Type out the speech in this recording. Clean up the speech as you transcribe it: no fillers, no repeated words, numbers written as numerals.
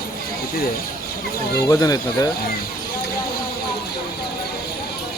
किती आहे? दोघं जण आहेत ना ते.